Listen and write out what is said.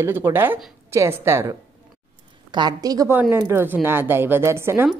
కూడా చేస్తారు. కార్తీక పౌర్ణమి రోజున దైవ దర్శనం.